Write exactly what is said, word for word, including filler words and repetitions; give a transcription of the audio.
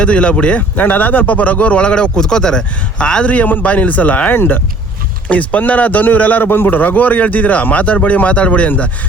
ಇಲ್ಲ ಬಿಡಿ. ಆ್ಯಂಡ್ ಅದಾದ್ಮೇಲೆ ಪಾಪ ರಘು ಅವ್ರು ಒಳಗಡೆ ಹೋಗಿ ಕುತ್ಕೋತಾರೆ. ಆದ್ರೂ ಯಮನ್ ಬಾಯಿ ನಿಲ್ಸಲ್ಲ. ಆ್ಯಂಡ್ ಈ ಸ್ಪಂದನ, ಧನು ಇವರೆಲ್ಲರೂ ಬಂದ್ಬಿಟ್ಟು ರಘು ಅವ್ರಿಗೆ ಹೇಳ್ತಿದ್ರ, ಮಾತಾಡ್ಬೇಡಿ ಮಾತಾಡ್ಬೇಡಿ ಅಂತ.